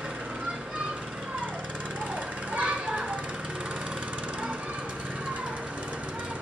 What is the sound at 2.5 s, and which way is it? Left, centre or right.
Children playing, right.